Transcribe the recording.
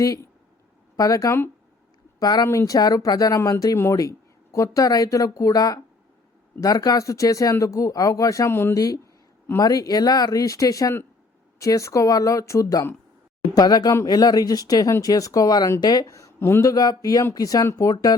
పథకం ప్రారంభించారు ప్రధానమంత్రి మోడీ. కొత్త రైతులకు కూడా దరఖాస్తు చేసేందుకు అవకాశం ఉంది. మరి ఎలా రిజిస్ట్రేషన్ చేసుకోవాలో చూద్దాం. ఈ పథకం ఎలా రిజిస్ట్రేషన్ చేసుకోవాలంటే ముందుగా పిఎం కిసాన్ పోర్టల్.